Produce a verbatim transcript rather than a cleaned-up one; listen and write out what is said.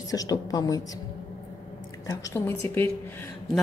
Чтобы помыть. Так что мы теперь на